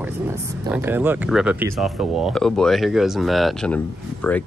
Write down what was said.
In this building. Okay, look. Rip a piece off the wall. Oh boy, here goes Matt trying to break